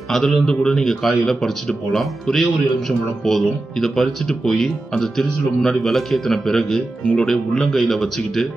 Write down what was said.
அதுல இருந்து கூட நீங்க காய்களை பறிச்சுட்டு போகலாம். ஒரே ஒரு எலுமிச்சம்பழம் போதும். இதை பறிச்சுட்டு போய் அந்த திரிசூலம் முன்னாடி விளக்கேத்தின பிறகு உங்களுடைய உள்ளங்கையில வச்சுக்கிட்டு